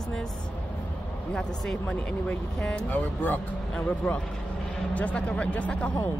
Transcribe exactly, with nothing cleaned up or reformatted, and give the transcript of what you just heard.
Business. You have to save money anywhere you can. And we're broke. And we're broke. Just like a, just like a home.